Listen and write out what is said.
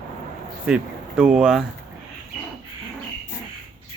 10 ตัว